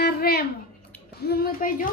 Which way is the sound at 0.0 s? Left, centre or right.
Left.